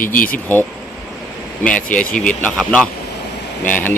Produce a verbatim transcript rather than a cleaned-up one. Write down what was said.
ที่ยี่สิบหก แม่เสียชีวิตเนาะครับเนาะ แม่ฮัน